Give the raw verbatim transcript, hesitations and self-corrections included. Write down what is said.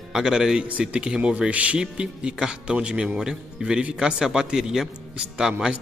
A galera, você tem que remover chip e cartão de memória e verificar se a bateria está mais.